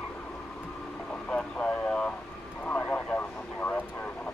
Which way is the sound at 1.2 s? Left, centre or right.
Centre.